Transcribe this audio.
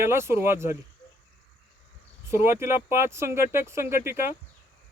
सुरुवात झाली. सुरुवातीला 5 संघटक संघटिका.